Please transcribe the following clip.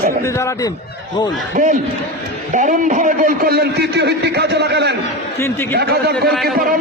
জেলা টিম গোল। গোল, দারুণ ভাবে গোল করলেন, তৃতীয় হিটটি কাজে লাগালেন। তিনটি কিক। দেখা যাক গোলকিপার।